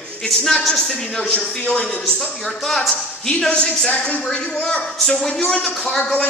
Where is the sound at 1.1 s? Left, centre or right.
Left.